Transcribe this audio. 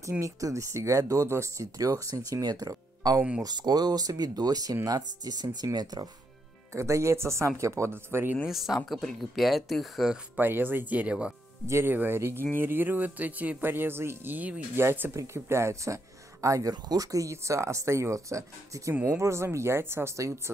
Микты достигают до 23 сантиметров, а у мужской особи до 17 сантиметров. Когда яйца самки оплодотворены, самка прикрепляет их в порезы дерева. Дерево регенерирует эти порезы, и яйца прикрепляются, а верхушка яйца остается. Таким образом, яйца остаются.